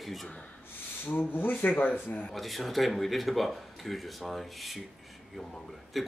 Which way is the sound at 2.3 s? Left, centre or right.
Centre.